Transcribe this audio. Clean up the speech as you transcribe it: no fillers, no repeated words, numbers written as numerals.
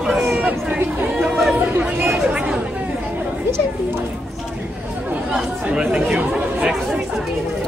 Alright, thank you. Next.